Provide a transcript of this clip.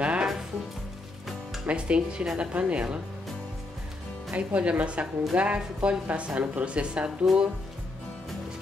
Garfo, mas tem que tirar da panela. Aí pode amassar com garfo, pode passar no processador.